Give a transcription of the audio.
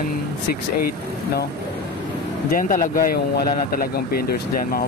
6, 8, no? Diyan talaga yung wala na talagang vendors dyan, mga.